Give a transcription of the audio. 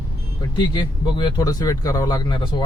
पण ठीक आहे, बघूया, थोडंसं वेट करावं लागणार असं.